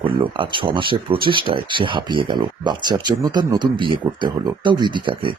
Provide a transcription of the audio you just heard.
করলো। আর 6 মাসের প্রচেষ্টায় সে হাঁপিয়ে গেল। বাচ্চার জন্য তার নতুন বিয়ে করতে হলো, তাও রিদিকাকে।